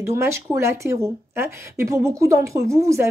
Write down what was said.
Dommages collatéraux. Hein. Mais pour beaucoup d'entre vous, vous